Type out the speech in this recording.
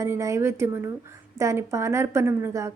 దాని నైవేద్యమును దాని పానార్పణమును గాక.